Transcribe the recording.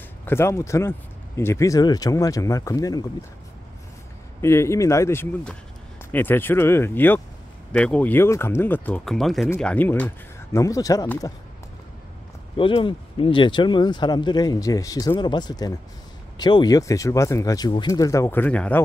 그 다음부터는 이제 빚을 정말 정말 겁내는 겁니다. 이제 이미 나이 드신 분들, 대출을 2억 내고 2억을 갚는 것도 금방 되는 게 아님을 너무도 잘 압니다. 요즘 이제 젊은 사람들의 이제 시선으로 봤을 때는 겨우 2억 대출 받은 가지고 힘들다고 그러냐라고.